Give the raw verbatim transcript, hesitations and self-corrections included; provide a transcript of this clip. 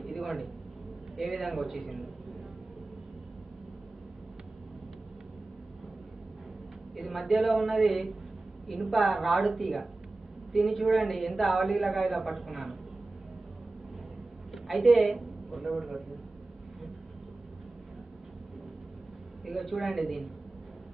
ఇదిగోండి ఏ విధంగా వచ్చేసింది. ఇది మధ్యలో ఉన్నది ఇనుప రాడు తీగ. దీన్ని చూడండి ఎంత అవలీలగా ఇలా పట్టుకున్నాను. అయితే ఇదిగో చూడండి దీన్ని.